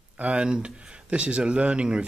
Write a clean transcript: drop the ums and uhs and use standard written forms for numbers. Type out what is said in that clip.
And this is a learning review.